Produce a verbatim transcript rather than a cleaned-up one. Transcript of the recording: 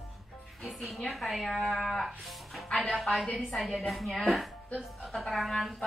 Isinya kayak ada apa aja di sajadahnya, terus keterangan.